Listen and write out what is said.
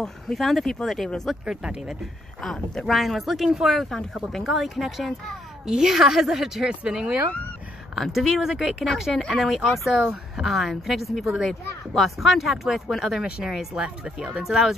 We found the people that David was looking, or not David, that Ryan was looking for. We found a couple Bengali connections. Yeah, is that a tourist spinning wheel? David was a great connection. And then we also connected some people that they'd lost contact with when other missionaries left the field. And so that was